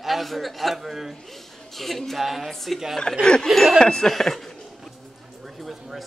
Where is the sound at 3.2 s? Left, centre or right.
Left.